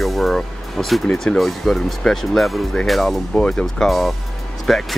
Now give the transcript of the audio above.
World on Super Nintendo. You go to them special levels, they had all them boys that was called Spectabilis.